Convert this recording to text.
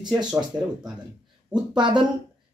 शिक्षा, स्वास्थ्य र उत्पादन। उत्पादन।